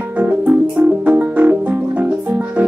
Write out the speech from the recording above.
(no speech)